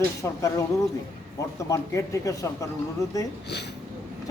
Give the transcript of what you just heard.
সরকারের অনুরোধে, বর্তমান কেয়ারটেকার সরকারের অনুরোধে।